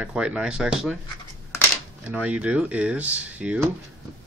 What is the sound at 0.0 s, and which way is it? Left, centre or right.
Speech, centre.